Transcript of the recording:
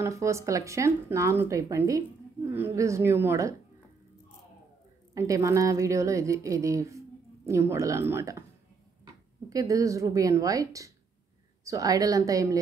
మన first collection నాను type అండి. This new model, అంటే మన వీడియోలో ఇది న్యూ మోడల్ అనమాట. Okay, this is ruby and white. So idol అంతా ఏం లేదు.